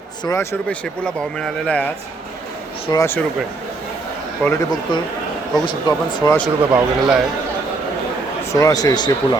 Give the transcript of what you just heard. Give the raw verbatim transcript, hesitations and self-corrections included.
सोळाशे रुपये शेपूला भाव मिळालेला आहे आज, सोळाशे रुपये. क्वालिटी बघतो, बघू शकतो आपण, सोळाशे रुपये भाव गेलेला आहे, सोळाशे शेपूला.